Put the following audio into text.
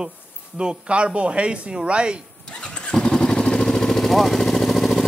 Do Carbo Racing Ray. Ó.